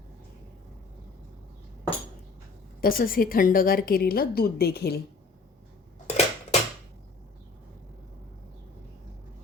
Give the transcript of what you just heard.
तसंच हे थंडगार केलेलं दूध देखील.